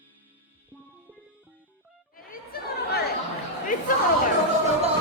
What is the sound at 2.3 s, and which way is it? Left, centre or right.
Chatter, left.